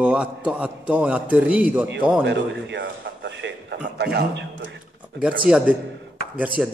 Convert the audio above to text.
Atterrito, Io spero che attonito. sia fantascienza, fantacalcio. Garcia ha